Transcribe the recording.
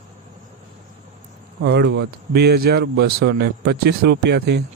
હળવદ 2225 રૂપિયાથી.